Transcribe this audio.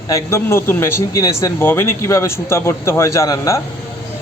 একদম নতুন মেশিন কিনেছেন, ববিনে কিভাবে সুতা ভরতে হয় জানেন না।